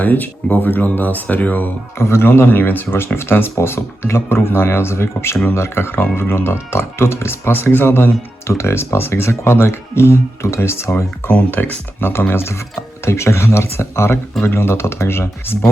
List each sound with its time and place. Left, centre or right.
0.0 s speech: left
2.0 s speech: left
11.3 s speech: left